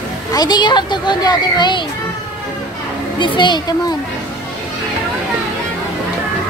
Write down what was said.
I think you have to go the other way. This way, come on.